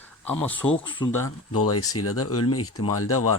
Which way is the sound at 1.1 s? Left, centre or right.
Left.